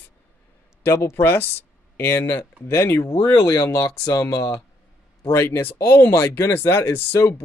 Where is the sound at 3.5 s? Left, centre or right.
Left.